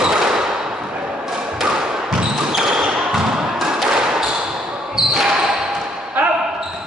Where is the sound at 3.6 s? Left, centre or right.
Centre.